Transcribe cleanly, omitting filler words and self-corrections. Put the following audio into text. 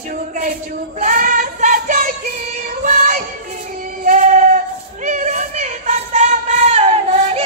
Kaychu plaza chayki waypiya. Rumimanta mana.